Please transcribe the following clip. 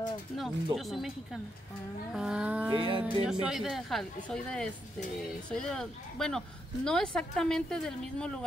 No, yo soy mexicana. Ah. Ella es de Yo soy de, bueno, no exactamente del mismo lugar.